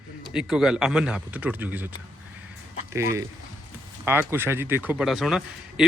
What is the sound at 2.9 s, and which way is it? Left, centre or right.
Speech, centre.